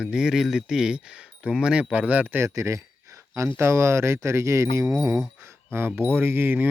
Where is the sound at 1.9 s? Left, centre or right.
Right.